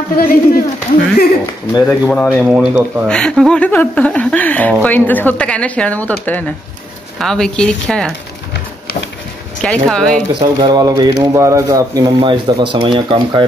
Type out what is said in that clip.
मेरे क्यों बना रही है? मुंह नहीं धोता है। मुंह नहीं धोता है। कोई नहीं तो होता कहना शेर मुंह धोते है ना। हाँ भाई, क्या लिखा है? क्या लिखा है भाई? आपके सब घर वालों को ईद मुबारक। आपकी मम्मा इस दफ़ा सेवइयाँ कम खाए।